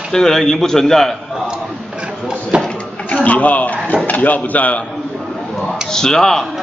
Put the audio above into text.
这个人已经不存在了。1号，1号不在了。10号。